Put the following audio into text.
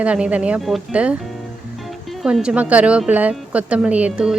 தனித்தனியாக போட்டு கொஞ்சமாக கருவேப்பிலை கொத்தமல்லியை தூவி.